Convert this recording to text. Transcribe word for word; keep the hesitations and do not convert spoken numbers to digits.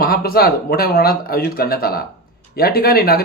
महाप्रसाद मोठ्या प्रमाणात आयोजित करण्यात आला. या ठिकाणी नागरिक.